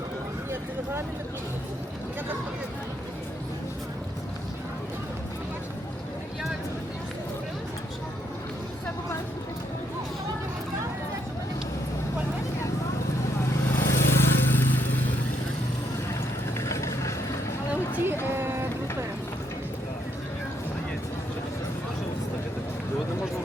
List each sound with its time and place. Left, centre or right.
13.7 s vehicle: left
16.6 s vehicle: left
18.3 s vehicle: right